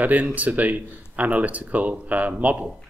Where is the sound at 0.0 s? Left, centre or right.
Right.